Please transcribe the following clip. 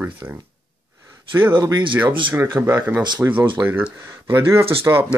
Everything. So yeah, that'll be easy. I'm just going to come back and I'll sleeve those later. But I do have to stop now.